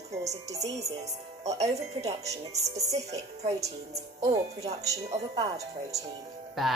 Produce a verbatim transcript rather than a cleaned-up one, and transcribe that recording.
Cause of diseases are overproduction of specific proteins or production of a bad protein. Bad.